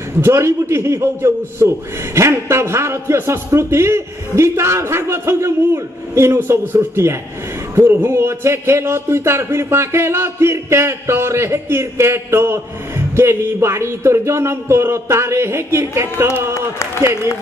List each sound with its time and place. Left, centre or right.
0.2 s speech: right
16.5 s speech: left
17.0 s speech: right